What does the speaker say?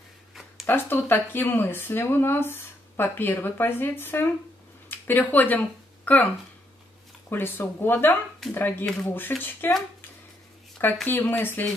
Так что вот такие мысли у нас по первой позиции. Переходим к колесу года, дорогие двушечки. Какие мысли